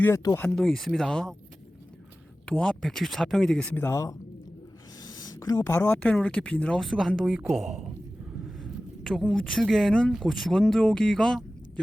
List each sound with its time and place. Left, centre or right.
0.4 s speech: centre
2.5 s speech: centre
3.8 s speech: left
4.9 s a sound: left
5.6 s a woman's voice: left; by 7.9 s centre
8.6 s a sound: centre
9.3 s speech: centre